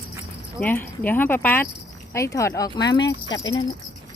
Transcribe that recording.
เนี่ยเดี๋ยวให้ป๊าป๊าไปถอดออกมาแม่จับไอ้นั่น